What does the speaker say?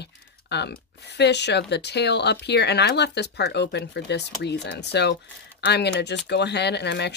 fish of the tail up here, and I left this part open for this reason. So I'm going to just go ahead and I'm